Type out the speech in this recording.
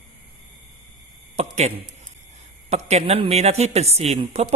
ปะเก็น ปะเก็นนั้นมีหน้าที่เป็นซีลเพื่อ